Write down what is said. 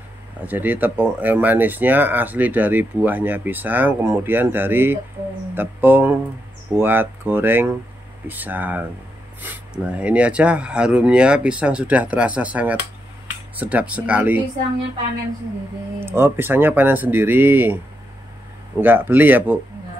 Nah, jadi tepung manisnya asli dari buahnya pisang, kemudian dari tepung buat goreng pisang. Nah, ini aja harumnya pisang sudah terasa sangat sedap sekali. Ini pisangnya panen sendiri. Oh, pisangnya panen sendiri. Enggak beli ya, Bu? Enggak.